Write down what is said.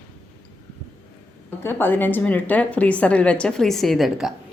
നമുക്ക് 15 മിനിറ്റ് ഫ്രീസറിൽ വെച്ച് ഫ്രീസ് ചെയ്തെടുക്കാം.